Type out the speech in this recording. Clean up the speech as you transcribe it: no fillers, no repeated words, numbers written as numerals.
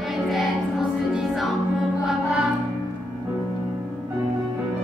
Peut-être en se disant pourquoi pas.